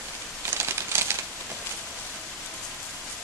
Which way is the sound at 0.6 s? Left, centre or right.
Right.